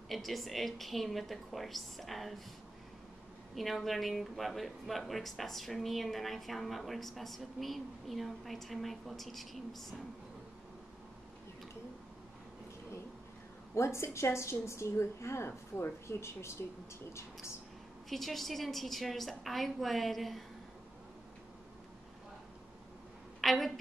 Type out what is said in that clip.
It came with the course of, you know, learning what works best for me, and then I found what works best with me, you know, by the time my FullTeach came, so. Very good. Okay. What suggestions do you have for future student teachers? Future student teachers, I would